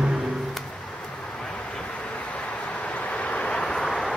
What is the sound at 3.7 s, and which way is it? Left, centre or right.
Vehicle, centre.